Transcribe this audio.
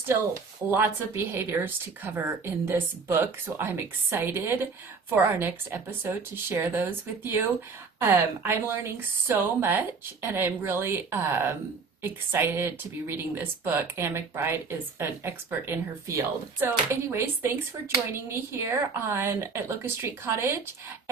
Still lots of behaviors to cover in this book, so I'm excited for our next episode to share those with you. I'm learning so much, and I'm really excited to be reading this book. Ann McBride is an expert in her field. So anyways, thanks for joining me here at Locust Street Cottage.